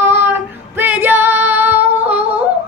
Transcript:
Video.